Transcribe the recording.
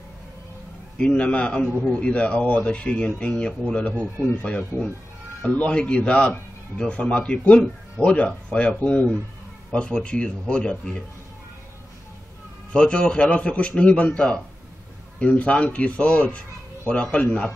इन्नमा अम्रुहु इज़ा अरादा शैअन अन यक़ूल लहू कुन फ़यकून। अल्लाह की ज़ात जो फरमाती कुन हो जा, फ़यकून, बस वो चीज़ हो जाती है। सोचो और ख़यालों से कुछ नहीं बनता। इंसान की सोच और अक़ल।